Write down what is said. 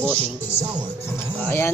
Bossing. Ayan.